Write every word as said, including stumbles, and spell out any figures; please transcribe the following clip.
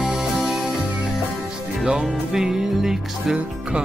Das is die langweiligste.